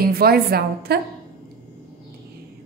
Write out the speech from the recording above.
Em voz alta.